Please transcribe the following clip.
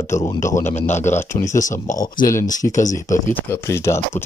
እንደሆነ መናገራቸውን የተሰማው። ዜሌንስኪ ከዚህ በፊት ከፕሬዚዳንት ፑቲን